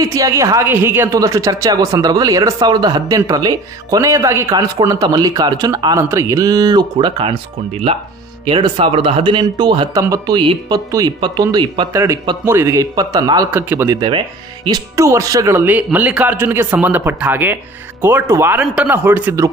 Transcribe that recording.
ರೀತಿಯಾಗಿ ಹಾಗೆ ಹೀಗೆ ಅಂತ ಒಂದಷ್ಟು ಚರ್ಚೆ ಆಗುವ ಸಂದರ್ಭದಲ್ಲಿ 2018ರಲ್ಲಿ ಕೊನೆಯದಾಗಿ ಕಾಣಿಸ್ಕೊಂಡಂಥ ಮಲ್ಲಿಕಾರ್ಜುನ್ ಆನಂತರ ಎಲ್ಲೂ ಕೂಡ ಕಾಣಿಸ್ಕೊಂಡಿಲ್ಲ. 2018, 19, 20, 21, 22, 23, ಇದೀಗ 24ಕ್ಕೆ ಬಂದಿದ್ದೇವೆ. ಇಷ್ಟು ವರ್ಷಗಳಲ್ಲಿ ಮಲ್ಲಿಕಾರ್ಜುನ್ಗೆ ಸಂಬಂಧಪಟ್ಟ ಹಾಗೆ ಕೋರ್ಟ್ ವಾರಂಟನ್ನು ಹೊರಡಿಸಿದ್ರು.